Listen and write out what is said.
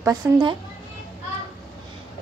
पसंद है।